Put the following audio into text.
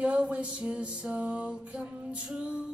Your wishes all come true.